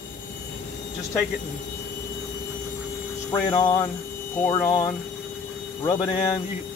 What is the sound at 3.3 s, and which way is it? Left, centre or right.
Speech, centre.